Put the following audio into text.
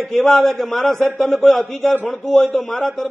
કેવા આવે કે મારા સાહેબ, તમે કોઈ અતિચાર ભણતું હોય તો મારા તરફ.